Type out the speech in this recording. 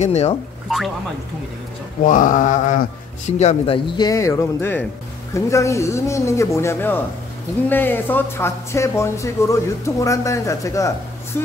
되겠네요. 그쵸, 아마 유통이 되겠죠. 와, 신기합니다. 이게 여러분들 굉장히 의미 있는 게 뭐냐면 국내에서 자체 번식으로 유통을 한다는 자체가.